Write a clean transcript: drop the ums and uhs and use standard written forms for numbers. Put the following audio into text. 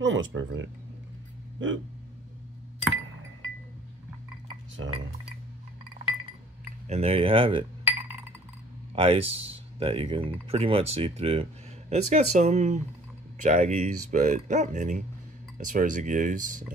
Almost perfect. Oop. So, and there you have it. Ice that you can pretty much see through. It's got some jaggies, but not many as far as it goes.